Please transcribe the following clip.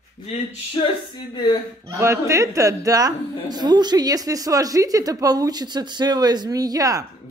Ничего себе! Вот это да! Слушай, если сложить, это получится целая змея.